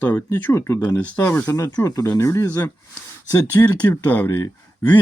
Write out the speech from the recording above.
Ставити. Нічого туди не ставиш, нічого туди не влізе. Це тільки в Таврії.